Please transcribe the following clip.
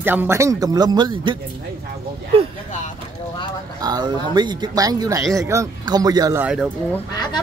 Trăm bán tùm lum hết gì chứ. Không biết gì chứ bán kiểu này thì có không bao giờ lời được luôn á.